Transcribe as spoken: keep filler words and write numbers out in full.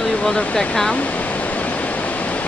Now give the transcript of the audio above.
Waldorf dot com.